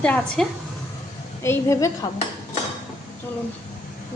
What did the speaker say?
আছে, এই ভেবে খাবো। চলুন।